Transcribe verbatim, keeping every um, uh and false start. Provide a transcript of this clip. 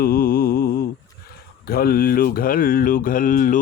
ఘల్లు ఘల్లు ఘల్లు.